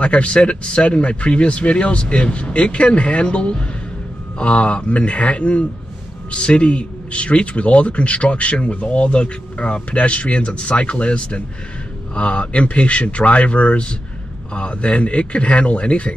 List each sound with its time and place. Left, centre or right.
0.0 s speech: left